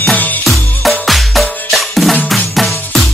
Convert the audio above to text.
(no speech)